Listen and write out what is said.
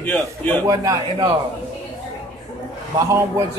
And whatnot. And my homeboy.